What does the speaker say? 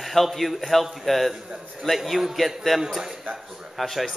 Let you get them to, how should I say?